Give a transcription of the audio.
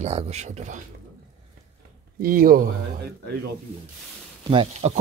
Világos oda van. Jó. Elle est gentille. Mert a.